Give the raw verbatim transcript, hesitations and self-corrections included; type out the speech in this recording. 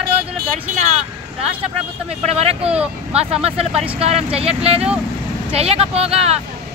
రోజులు గడిచిన రాష్ట్ర ప్రభుత్వం ఇప్పటి వరకు మా సమస్యలు పరిష్కారం చేయట్లేదు. చేయకపోగా.